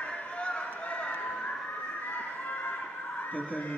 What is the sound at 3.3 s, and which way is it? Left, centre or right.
Speech, left.